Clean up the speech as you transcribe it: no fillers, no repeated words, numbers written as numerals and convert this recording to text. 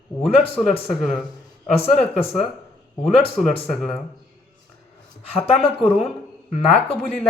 उलट सुलट सगळं, असर कसं उलट सुलट सगळं. हातानं करून नाकबुली.